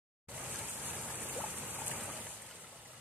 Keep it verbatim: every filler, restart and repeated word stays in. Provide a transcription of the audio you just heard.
(no speech)